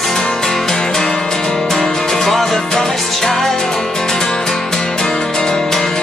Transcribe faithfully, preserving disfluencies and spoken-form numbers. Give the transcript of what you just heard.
The father from his child.